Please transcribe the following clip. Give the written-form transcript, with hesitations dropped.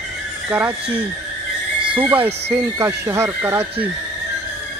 कराची, सूबा सिंध का शहर कराची।